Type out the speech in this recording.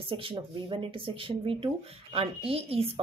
Intersection of V1 intersection V2, and E is